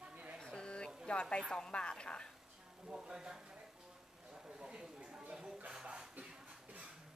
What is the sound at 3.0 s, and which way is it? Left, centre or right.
Speech, centre.